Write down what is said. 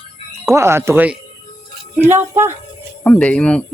Kuha ato kay Hilaw pa. Amday imong.